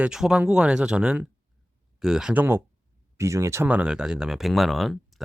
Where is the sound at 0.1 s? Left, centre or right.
Centre.